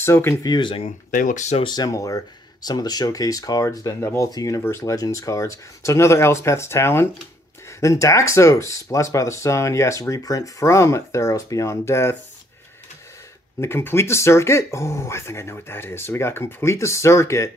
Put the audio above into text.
So confusing. They look so similar. Some of the showcase cards, then the Multi-Universe Legends cards. So another Elspeth's Talent. Then Daxos, Blessed by the Sun. Yes, reprint from Theros Beyond Death. And the Complete the Circuit. Oh, I think I know what that is. So we got Complete the Circuit.